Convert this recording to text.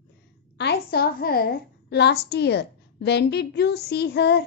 I saw her last year. When did you see her?